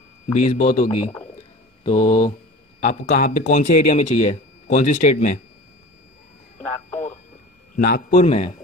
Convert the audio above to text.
20 बहुत होगी। तो आपको कहाँ पे, कौन से एरिया में चाहिए, कौन सी स्टेट में? नागपुर। नागपुर में?